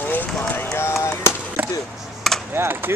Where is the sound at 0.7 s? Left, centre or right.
Left.